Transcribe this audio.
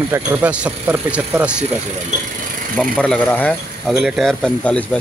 Tractor पे 70, 75, 80 पैसे वाले बम्पर लग रहा है। अगले टायर 45 पैसे।